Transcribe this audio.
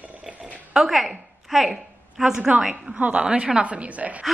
Okay, hey, how's it going? Hold on, let me turn off the music.